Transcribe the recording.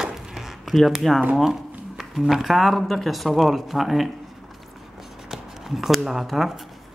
Qui abbiamo una card che a sua volta è incollata.